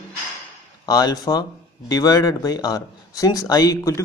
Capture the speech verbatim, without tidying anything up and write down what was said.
Alpha divided by R. Since I equal to